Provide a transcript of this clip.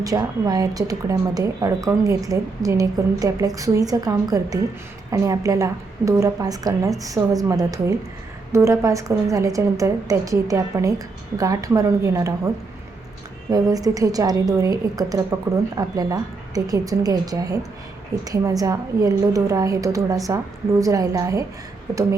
च्या वायरच्या तुकड्यामध्ये अडकवून घेतलेत, जेणेकरून ते आपल्या सुईचं काम करतील आणि आपल्याला दोरा पास करण्यास सहज मदत होईल. दोरा पास करून झाल्याच्यानंतर त्याची इथे आपण एक गाठ मारून घेणार आहोत. व्यवस्थित हे चारी दोरे एकत्र पकडून आपल्याला ते खेचून घ्यायचे आहेत. इथे माझा येल्लो दोरा आहे तो थोडासा लूज राहिला आहे, तर तो मी.